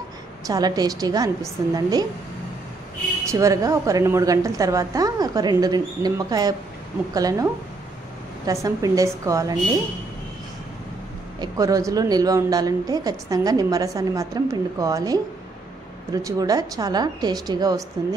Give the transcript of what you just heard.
చాలా టేస్టీగా అనిపిస్తుందండి. చివరిగా ఒక 2-3 గంటల తర్వాత ఒక 2 నిమ్మకాయ ముక్కలను రసం పిండేసుకోవాలండి. ఎక్కువ రోజులు నిల్వ ఉండాలంటే ఖచ్చితంగా నిమ్మరసాన్ని మాత్రం పిండుకోవాలి. రుచి కూడా చాలా టేస్టీగా వస్తుంది.